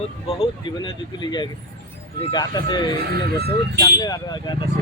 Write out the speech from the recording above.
বহুত জীবনের ঝুঁকি লইয়া যে গাছ আছে, এখানে গেছে, ওই সামনে আর গাছ আছে।